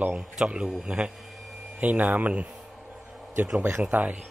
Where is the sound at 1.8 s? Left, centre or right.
Right.